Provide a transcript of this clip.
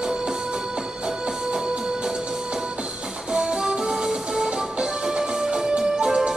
(no speech)